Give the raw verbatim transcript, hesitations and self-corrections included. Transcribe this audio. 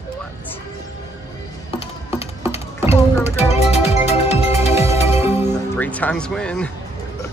What? Come on, girly girl. A three times win.